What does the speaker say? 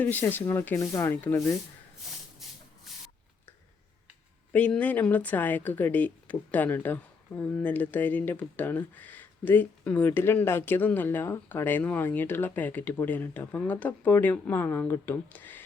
വിശേഷങ്ങളൊക്കെയാണ് കാണിക്കുന്നത്. അപ്പോൾ ഇന്ന് നമ്മൾ ചായക്ക് കടി പുട്ടാണ് കേട്ടോ. നെല്ലുത്തരിന്റെ പുട്ടാണ്. ഇത് വീട്ടിലുണ്ടാക്കിയതൊന്നുമല്ല, കടയിൽ നിന്ന് വാങ്ങിയിട്ടുള്ള പാക്കറ്റ് പൊടിയാണ് കേട്ടോ. അപ്പോൾ അങ്ങനത്തെ പൊടിയും വാങ്ങാൻ കിട്ടും.